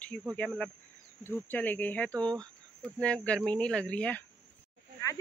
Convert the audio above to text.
ठीक हो गया, मतलब धूप चले गई है तो उतने गर्मी नहीं लग रही है।